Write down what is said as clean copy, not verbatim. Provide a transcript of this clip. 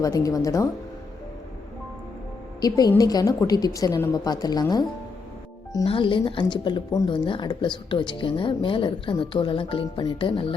வதங்கி வந்துடும். இப்போ இன்றைக்கான குட்டி டிப்ஸ் என்ன நம்ம பார்த்துடலாங்க. 4லேருந்து 5 பல்லு பூண்டு வந்து அடுப்பில் சுட்டு வச்சுக்கோங்க. மேலே இருக்கிற அந்த தோலெல்லாம் க்ளீன் பண்ணிவிட்டு நல்லா